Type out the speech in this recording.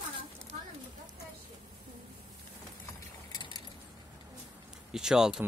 2.60.